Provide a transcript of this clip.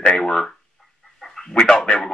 We thought they were.